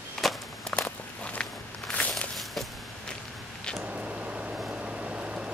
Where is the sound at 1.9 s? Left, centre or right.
Centre.